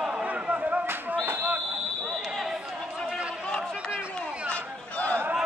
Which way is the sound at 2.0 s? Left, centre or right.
Centre.